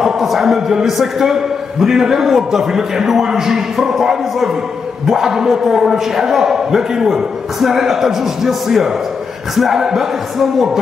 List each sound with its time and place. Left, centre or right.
0.0 s a man's voice: centre